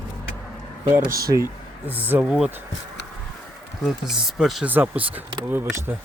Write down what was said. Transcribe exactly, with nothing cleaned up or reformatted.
Перший завод, перший запуск, вибачте.